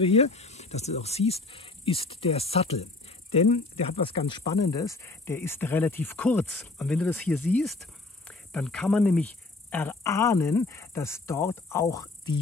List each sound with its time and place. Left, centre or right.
0.0 s a woman's voice: centre